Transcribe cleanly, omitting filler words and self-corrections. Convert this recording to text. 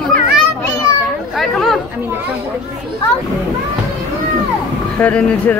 All right, come on. I mean, the trunk of the tree. Heading into